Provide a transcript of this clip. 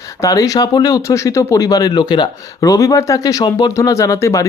তার এই সাফল্যে উচ্ছ্বসিত পরিবারের লোকেরা। রবিবার তাকে সম্বর্ধনা জানাতে বাড়ি।